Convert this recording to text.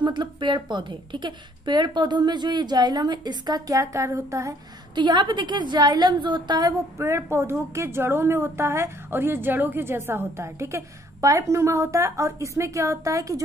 मतलब पेड़ पौधे, ठीक है, पेड़ पौधों में जो ये जाइलम है इसका क्या कार्य होता है। तो यहाँ पे देखिए जाइलम जो होता है वो पेड़ पौधों के जड़ों में होता है और ये जड़ों के जैसा होता है, ठीक है, पाइप नुमा होता है। और इसमें क्या होता है कि जो